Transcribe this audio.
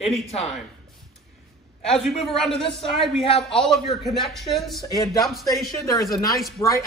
anytime. As we move around to this side, we have all of your connections and dump station. There is a nice bright